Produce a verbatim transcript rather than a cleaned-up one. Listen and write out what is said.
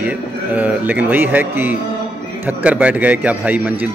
लेकिन वही है कि थक कर बैठ गए क्या भाई मंजिल।